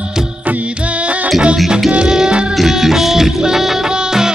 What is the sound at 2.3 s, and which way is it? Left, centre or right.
Music, centre.